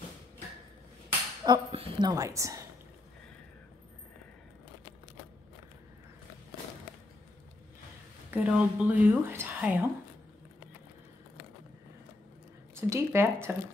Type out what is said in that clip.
Oh, no lights. Good old blue tile. It's a deep bathtub.